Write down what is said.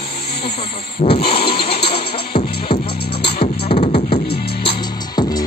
(no speech)